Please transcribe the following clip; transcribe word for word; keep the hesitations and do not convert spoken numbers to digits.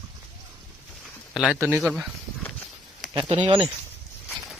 ไปไล่ตัวนี้ก่อนมา ไล่ตัวนี้ก่อนนี่